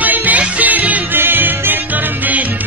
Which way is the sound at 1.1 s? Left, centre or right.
Right.